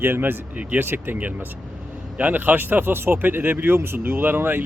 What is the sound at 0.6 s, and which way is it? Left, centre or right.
Speech, right.